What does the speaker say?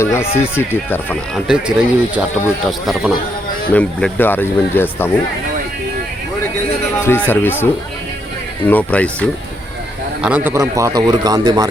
సీసీటీ తరఫున, అంటే Chiranjeevi charitable trust తరఫున మేము బ్లడ్ అరేంజ్మెంట్ చేస్తాము. Free service, no price. Anantapuram పాత ఊరు గాంధీ.